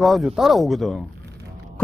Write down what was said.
가지고 따라오거든.